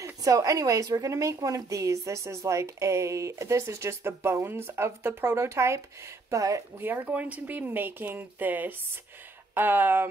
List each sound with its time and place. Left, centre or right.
0.0 s a woman's voice: right
6.8 s speech: right